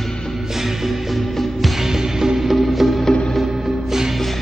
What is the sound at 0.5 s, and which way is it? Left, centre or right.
Music, centre.